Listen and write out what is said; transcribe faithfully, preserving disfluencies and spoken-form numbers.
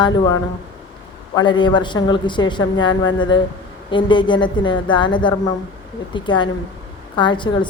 ാണ്. വളരെ വർഷങ്ങൾക്ക് ശേഷം ഞാൻ വന്നത് എന്റെ ജനത്തിന് ദാനധർമ്മം എത്തിക്കാനും കാഴ്ചകൾ.